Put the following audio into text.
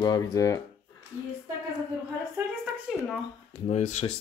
Widzę. I jest taka zawierucha, ale wcale nie jest tak zimno. No jest 6.